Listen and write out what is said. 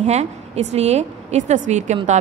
हैं, इसलिए इस तस्वीर के मुताबिक।